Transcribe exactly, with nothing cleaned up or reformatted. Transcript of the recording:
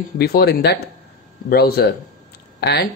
before in that browser. And